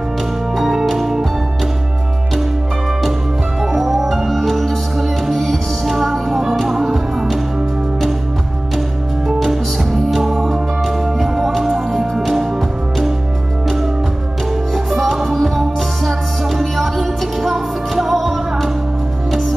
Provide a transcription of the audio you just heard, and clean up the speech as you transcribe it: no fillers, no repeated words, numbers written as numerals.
Och om du skulle bli kär i någon annan, då skulle jag låta dig gå. För på något sätt som jag inte kan förklara så.